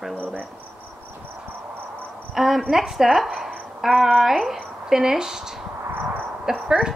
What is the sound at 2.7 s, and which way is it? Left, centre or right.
Speech, centre.